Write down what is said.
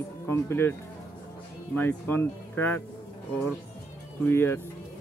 Complete my contract or 2 years.